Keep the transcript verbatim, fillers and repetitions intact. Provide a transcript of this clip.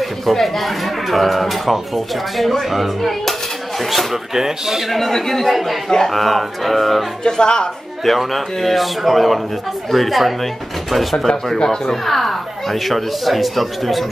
Pub. Um, can't fault it. Um, drink some lovely Guinness. Another Guinness. And um, Just a half. The owner is probably the one that's really friendly, made us feel very welcome, and he showed us his dogs doing some.